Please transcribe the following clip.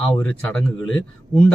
ആ ഒരു ചടങ്ങുകളിൽ.